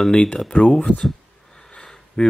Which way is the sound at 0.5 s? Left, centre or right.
Left.